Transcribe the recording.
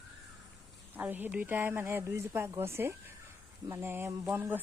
আৰু সেই দুইটাই মানে দুইজোপা গছে মানে বন গছ।